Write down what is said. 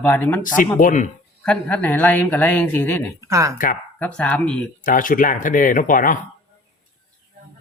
บาดนี้มันกลับ 10 บน ขั้นไหนไล่มันก็ไล่จังซี่เด้นี่ ค่ะ ครับ กับสามอีก ตาชุดล่างท่านเดเนาะพอเนาะ